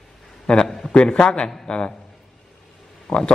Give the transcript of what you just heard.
Đây là quyền khác này, đây. Các bạn chọn.